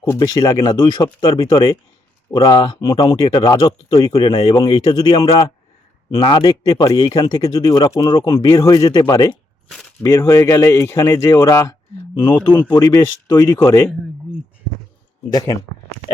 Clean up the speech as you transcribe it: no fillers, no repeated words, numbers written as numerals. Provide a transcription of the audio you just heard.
খুব বেশি লাগে না, 2 সপ্তাহের ভিতরে ওরা মোটামুটি একটা রাজত্ব তৈরি করে নেয়। এবং এইটা যদি আমরা না দেখতে পারি, এইখান থেকে যদি ওরা কোনো রকম বের হয়ে যেতে পারে, বের হয়ে গেলে এইখানে যে ওরা নতুন পরিবেশ তৈরি করে, দেখেন।